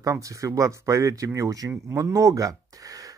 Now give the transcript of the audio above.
Там циферблатов, поверьте мне, очень много.